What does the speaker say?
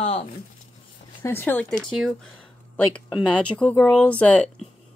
Those are like the two like magical girls that